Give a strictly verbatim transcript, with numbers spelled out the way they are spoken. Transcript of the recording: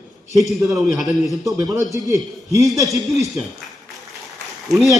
সেই চিন্তাধারা উনি হাতে নিয়েছেন। তো ব্যাপার হচ্ছে কি, he is the chief minister. উনি।